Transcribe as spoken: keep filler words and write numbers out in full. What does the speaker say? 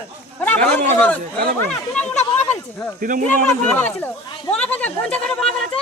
কারা বোমা ফেলছে? কারা বোমা? তৃণমূল বোমা ফেলছে। তৃণমূল বোমা ফেলছে? বোমা ফেলেছিল, বোমা ফেলছে, পঞ্চায়েতের বোমা ফেলেছে।